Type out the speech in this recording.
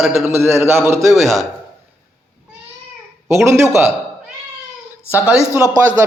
गार्डनमध्ये जायला घाबरतोय वय हा. उघडून देऊ का? सकाळीच तुला 5-10.